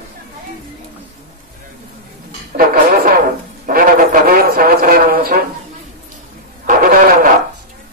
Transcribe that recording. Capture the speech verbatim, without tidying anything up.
అంటే కనీసం నేను ఒక పదిహేను సంవత్సరాల నుంచి అవిరాళంగా.